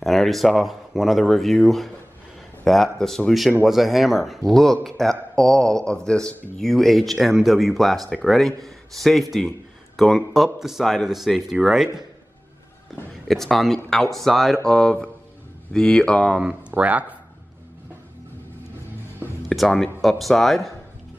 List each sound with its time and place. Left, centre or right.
0.0 s speech: centre
13.3 s speech: centre
16.3 s speech: centre
19.5 s speech: centre